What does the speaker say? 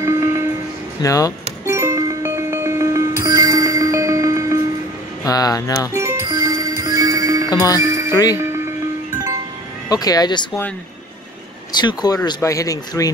No. Ah, no. Come on, 3. Okay, I just won 2 quarters by hitting 3